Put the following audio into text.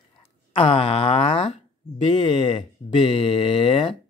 A, B, B.